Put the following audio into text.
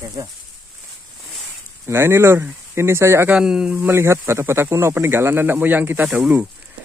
Nah ini lur, ini saya akan melihat bata-bata kuno peninggalan nenek moyang kita dahulu.